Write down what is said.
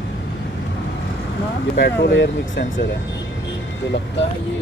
ये petrol air mix sensor है जो लगता है ये।